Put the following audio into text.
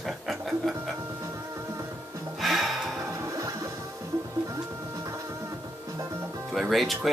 Do I rage quit?